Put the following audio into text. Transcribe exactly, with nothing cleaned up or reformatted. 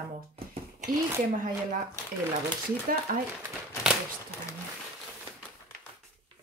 ¿Y qué más hay en la, en la bolsita? Hay esto también.